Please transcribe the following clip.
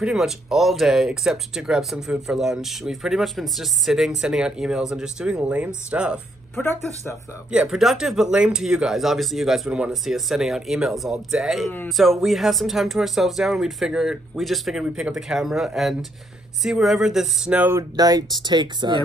Pretty much all day, except to grab some food for lunch. We've pretty much been just sitting, sending out emails, and just doing lame stuff. Productive stuff, though. Yeah, productive, but lame to you guys. Obviously, you guys wouldn't want to see us sending out emails all day. So we have some time to ourselves now, and we just figured we'd pick up the camera and see wherever the snow night takes us. Yeah,